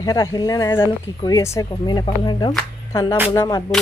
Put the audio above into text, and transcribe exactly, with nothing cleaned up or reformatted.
ইহঁত আহিল নে নাই জানো, কি কৰি আছে গমেই নাপাওঁ নহয় একদম। ঠাণ্ডা মুনা মাত বোল।